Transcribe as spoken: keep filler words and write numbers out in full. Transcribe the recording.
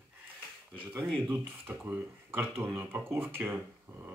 Значит, они идут в такой картонной упаковке.